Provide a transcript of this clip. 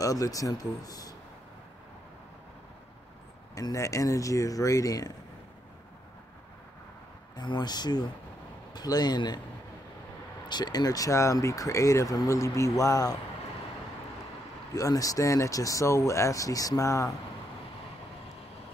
Other temples. And that energy is radiant. And once you play in it, your inner child and be creative and really be wild, you understand that your soul will actually smile.